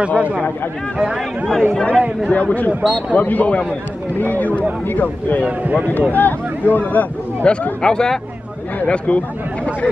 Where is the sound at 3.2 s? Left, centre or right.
Left.